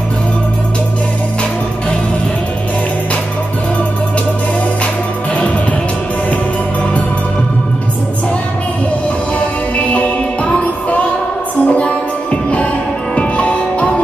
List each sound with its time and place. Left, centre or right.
9.8 s music: left